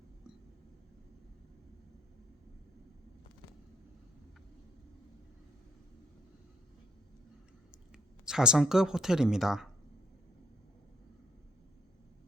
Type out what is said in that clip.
4성급 호텔입니다.